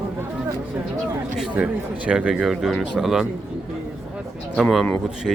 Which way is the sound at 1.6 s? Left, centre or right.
Centre.